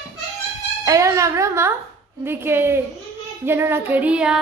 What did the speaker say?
Era una broma de que ya no la quería.